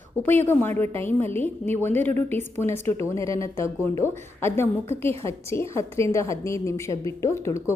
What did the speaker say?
ಉಪಯೋಗ ಮಾಡುವ ಟೈಮಲ್ಲಿ ನೀವು ಒಂದೆರಡು ಟೀ ಸ್ಪೂನಷ್ಟು ಟೋನರನ್ನು ತಗೊಂಡು ಅದನ್ನ ಮುಖಕ್ಕೆ ಹಚ್ಚಿ 10ರಿಂದ 15 ನಿಮಿಷ ಬಿಟ್ಟು ತೊಳ್ಕೊ.